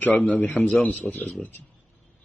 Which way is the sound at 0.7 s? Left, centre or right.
Left.